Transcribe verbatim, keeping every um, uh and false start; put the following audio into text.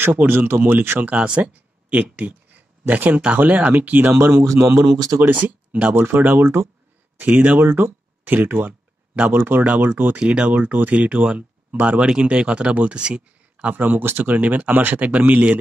একশো পর্যন্ত মৌলিক সংখ্যা আছে একটি। দেখেন তাহলে আমি কি নাম্বার নম্বর মুখস্থ করেছি? Double four double two three double two three two one, double four double two three double two three two one. বারবারই কিন্তু এই কথাটা বলতেছি, আপনারা মুখস্থ করে নেবেন, আমার সাথে একবার মিলিয়ে নেবেন।